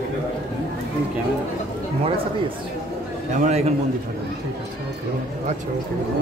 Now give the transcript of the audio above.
মহারাজ সাথেই এসছে। ক্যামেরা এখানে বন্দি থাকবে। ঠিক আছে, ওকে, আচ্ছা, ওকে।